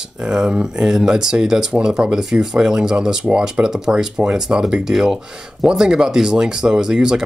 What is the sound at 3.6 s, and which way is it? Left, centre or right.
Speech, centre.